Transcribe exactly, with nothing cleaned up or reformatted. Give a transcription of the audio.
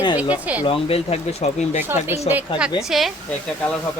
হ্যাঁ, দেখেছেন? Long bell থাকবে, শপিং ব্যাগ থাকবে, সব শপিং ব্যাগ থাকবে। থাকছে। একটা কালার হবে।